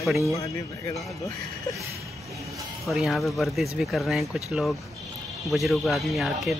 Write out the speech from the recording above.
पड़ी हैं और यहाँ पे वर्जिश भी कर रहे हैं कुछ लोग, बुजुर्ग आदमी आके।